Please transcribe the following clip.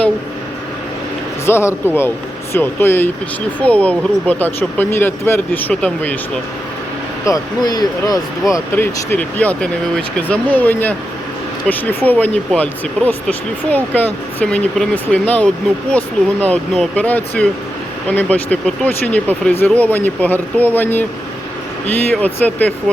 Загартував. Все, то я її підшліфовував грубо так, щоб поміряти твердість, що там вийшло. Так, ну і раз, два, три, чотири, п'яте невеличке замовлення. Пошліфовані пальці. Просто шліфовка. Це мені принесли на одну послугу, на одну операцію. Вони, бачите, поточені, пофрезеровані, погартовані. І оце.